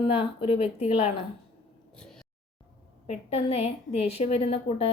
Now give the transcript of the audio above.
ഒരു വ്യക്തികളാണ്. പെട്ടെന്ന് ദേഷ്യം വരുന്ന.